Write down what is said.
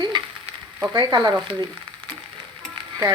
ఒకే colour వస్తుంది.